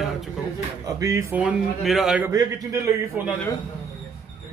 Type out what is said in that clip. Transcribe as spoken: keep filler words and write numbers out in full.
आ चुका हूँ। अभी फ़ोन मेरा आएगा। भैया कितनी देर लगेगी फ़ोन आने में?